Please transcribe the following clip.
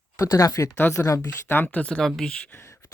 Potrafię to zrobić, tamto zrobić.